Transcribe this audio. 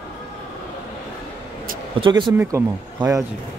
어쩌겠습니까, 뭐. 가야지.